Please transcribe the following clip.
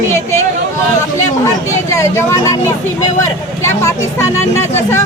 येथे आपल्या भारतीय जवानांनी सीमेवर त्या पाकिस्तानांना जसं.